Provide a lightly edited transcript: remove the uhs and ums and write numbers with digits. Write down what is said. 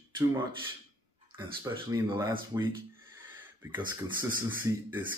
too much, and especially in the last week, because consistency is